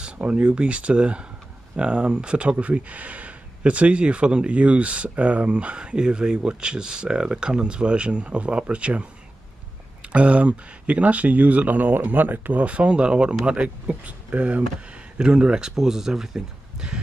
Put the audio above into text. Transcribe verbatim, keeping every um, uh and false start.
Or newbies to the um, photography, it's easier for them to use um, A V, which is uh, the Canon's version of Aperture. Um, you can actually use it on automatic, but I found that automatic, oops, um, it underexposes everything.